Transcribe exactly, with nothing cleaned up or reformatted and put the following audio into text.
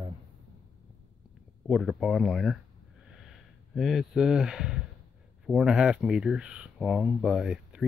Ordered a pond liner. It's uh, four and a half meters long by three.